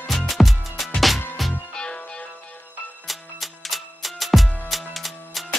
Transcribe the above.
(no speech)